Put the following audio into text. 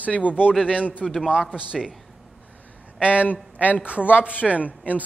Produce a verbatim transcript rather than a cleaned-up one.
City were voted in through democracy. And, and corruption in